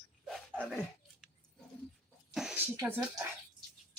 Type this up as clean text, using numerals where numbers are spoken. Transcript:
আরে ঠিক আছে।